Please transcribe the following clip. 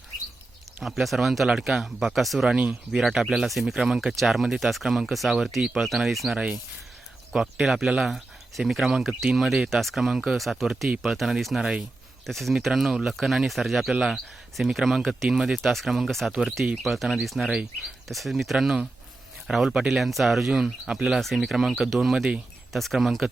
आपल्या सर्वांचा लाडका बकासूर आणि विराट आपल्याला सेमी क्रमांक 4मध्ये तास क्रमांक 6वरती पळताना दिसणार आहे. कॉकटेल आपल्याला सेमी क्रमांक 3मध्ये तास क्रमांक 7वरती पळताना दिसणार आहे. तसेच मित्रांनो, लखन आणि सर्जा आपल्याला सेमी क्रमांक 3मध्ये तास क्रमांक 7वरती पळताना दिसणार आहे. तसेच मित्रांनो, राहुल पाटील यांचा अर्जुन आपल्याला सेमी क्रमांक 2मध्ये तास क्रमांक